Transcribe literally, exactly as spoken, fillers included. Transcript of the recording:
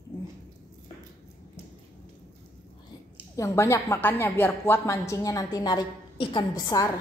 Yang banyak makannya biar kuat mancingnya nanti narik ikan besar.